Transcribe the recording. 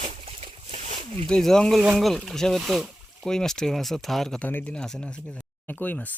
তো এই জঙ্গল বঙ্গল হিসাবে তো কই মাছ টই মাছ থাকার কথা, অনেক দিন আছে না আছে কি জানি। কই মাছ।